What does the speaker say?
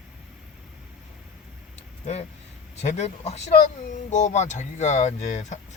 네, 제대로 확실한 거만 자기가 이제.